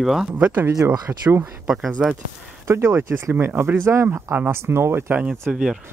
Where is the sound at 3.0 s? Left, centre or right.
Right.